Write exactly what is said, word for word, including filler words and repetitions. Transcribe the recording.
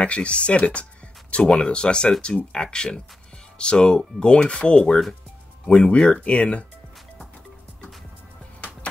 Actually set it to one of those. So I set it to action. So going forward, when we're in